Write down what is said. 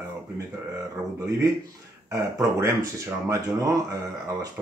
El primer rebut de l'IBI, però veurem si serà al maig o no. A les